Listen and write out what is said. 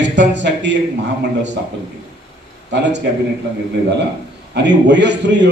ज्येष्ठांसाठी एक महामंडळ स्थापन केलं. कालच कॅबिनेटला निर्णय झाला आणि वयोश्री.